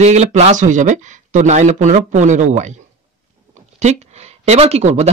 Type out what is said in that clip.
গেলে প্লাস হয়ে যাবে, তো 9 15 15 ওয়াই, ঠিক। এবার কি করবো?